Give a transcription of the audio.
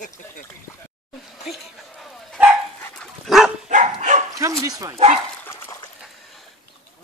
Quick. Come this way, quick.